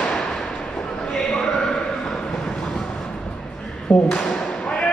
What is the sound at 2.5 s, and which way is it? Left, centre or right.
Vehicle, centre.